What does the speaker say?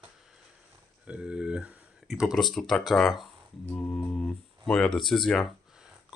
I po prostu taka moja decyzja.